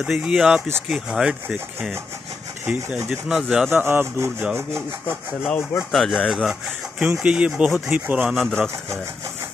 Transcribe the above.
ये आप इसकी हाइट देखें, ठीक है, जितना ज़्यादा आप दूर जाओगे इसका फैलाव बढ़ता जाएगा, क्योंकि ये बहुत ही पुराना दरख्त है।